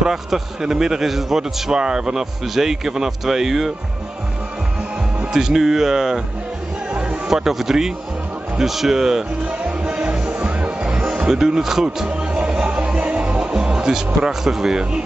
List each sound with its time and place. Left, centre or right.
0.0 s a man's voice: centre
5.2 s a man's voice: centre
6.9 s music: centre
7.2 s a man's voice: centre
9.9 s music: centre
11.2 s a man's voice: centre
12.1 s music: centre